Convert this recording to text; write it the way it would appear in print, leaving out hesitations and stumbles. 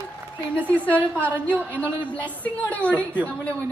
Prem Naseer sir പറഞ്ഞു എന്നുള്ളൊരു ബ്ലെസ്സിങ്ങോട് കൂടി നമ്മൾ.